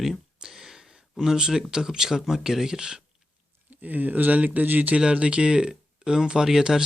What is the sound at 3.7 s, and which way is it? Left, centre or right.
Speech, right.